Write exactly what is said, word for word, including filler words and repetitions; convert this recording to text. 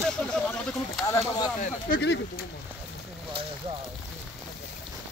اجري اجري.